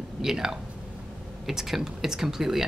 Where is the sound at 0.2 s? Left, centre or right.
Centre.